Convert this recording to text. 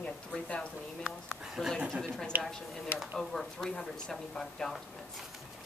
Had 3,000 emails related to the transaction, and there are over 375 documents.